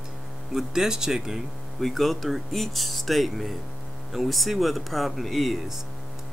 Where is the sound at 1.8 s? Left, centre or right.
Centre.